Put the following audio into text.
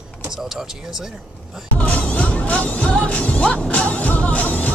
So I'll talk to you guys later. Bye.